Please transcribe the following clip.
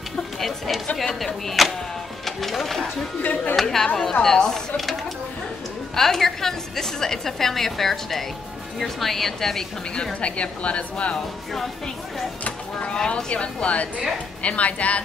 It's good that we have all of this. Oh, here comes, it's a family affair today. Here's my Aunt Debbie coming up to give blood as well. Oh, thanks. We're all giving blood. And my dad.